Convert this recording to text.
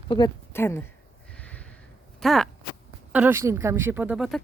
W ogóle ta roślinka mi się podoba tak.